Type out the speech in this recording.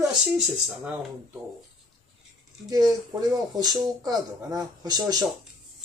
は親切だな、本当。で、これは保証カードかな、保証書。